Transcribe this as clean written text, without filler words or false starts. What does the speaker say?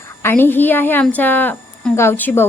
आणि ही आहे आमच्या गावची.